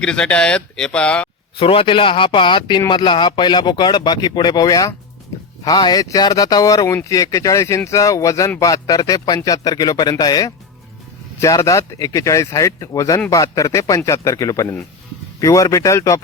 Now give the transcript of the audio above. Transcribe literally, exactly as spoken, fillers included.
विक्रीसाठी आहेत. हे पहा, सुरुवातीला हा पहा तीन मधला हा पहिला बोकड. बाकी पुढे पाहूया. हा आहे चार दातावर, उंची एक्केचाळीस इंच, वजन बहात्तर ते पंच्याहत्तर किलो पर्यंत आहे. चार दात, एक्केचाळीस हाईट, वजन बहात्तर ते पंच्याहत्तर किलो पर्यंत. Pure beetle top.